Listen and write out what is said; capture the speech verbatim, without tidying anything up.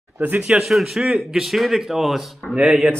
Das sieht hier schön, schön geschädigt aus. Ne, jetzt.